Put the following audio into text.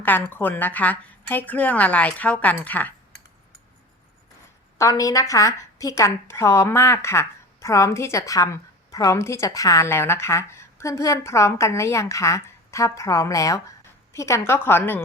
การคนนะคะ ให้เครื่องละลายเข้ากันค่ะ ตอนนี้นะคะ พี่กันพร้อมมากค่ะ พร้อมที่จะทำพร้อมที่จะทานแล้วนะคะ เพื่อนๆพร้อมกันหรือยังคะ ถ้าพร้อมแล้ว พี่กันก็ขอหนึ่ง